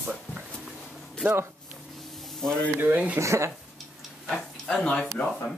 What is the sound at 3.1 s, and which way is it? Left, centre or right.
Speech, right.